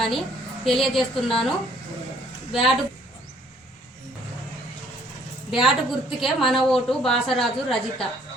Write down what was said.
అని తెలియజేస్తున్నాను. బ్యాటు గుర్తుకే మన ఓటు. బాసరాజు రజిత.